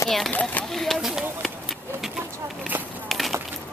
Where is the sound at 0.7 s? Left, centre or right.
Centre.